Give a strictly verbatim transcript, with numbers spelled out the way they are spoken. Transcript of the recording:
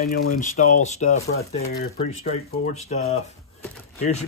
Manual install stuff right there. Pretty straightforward stuff. Here's your